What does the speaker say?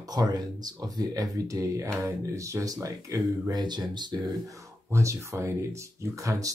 Occurrence of it every day, and it's just like a rare gemstone. Once you find it, you can't.